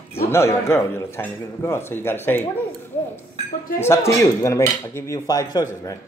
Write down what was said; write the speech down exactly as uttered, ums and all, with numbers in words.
You know you're a girl. You're a tiny little girl, so you gotta say. What is this? It's up to you. You're gonna make. I'll give you five choices, right?